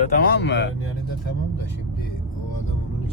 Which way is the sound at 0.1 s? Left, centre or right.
Left.